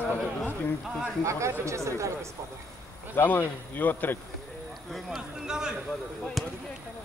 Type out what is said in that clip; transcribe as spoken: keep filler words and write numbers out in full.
Da, mă, eu trec.